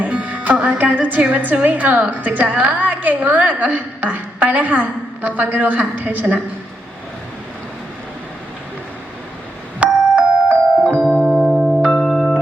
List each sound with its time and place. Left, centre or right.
0.0 s a woman's voice: right
9.8 s music: right
11.1 s piano: centre
11.6 s music: centre